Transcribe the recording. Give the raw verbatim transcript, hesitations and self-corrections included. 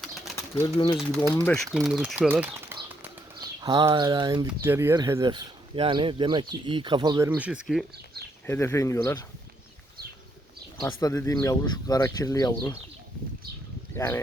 Gördüğünüz gibi on beş gündür uçuyorlar. Hala indikleri yer hedef. Yani demek ki iyi kafa vermişiz ki hedefe iniyorlar. Hasta dediğim yavru şu kara kirli yavru. Yani.